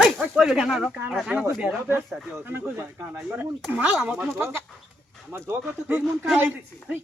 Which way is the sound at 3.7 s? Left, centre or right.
Centre.